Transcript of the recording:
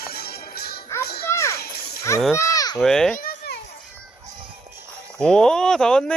아빠! 응? 왜? 우와, 다 왔네.